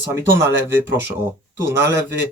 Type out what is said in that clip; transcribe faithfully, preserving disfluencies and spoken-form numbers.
Czasami to na lewy, proszę o, tu na lewy.